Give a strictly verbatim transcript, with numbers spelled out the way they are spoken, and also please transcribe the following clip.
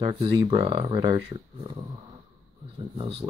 Dark Zebra, Red Archer, oh, President Nuzzler.